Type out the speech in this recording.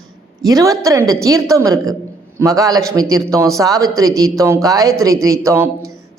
22 தீர்த்தம் இருக்குது. மகாலட்சுமி தீர்த்தம், சாவித்ரி தீர்த்தம், காயத்ரி தீர்த்தம்,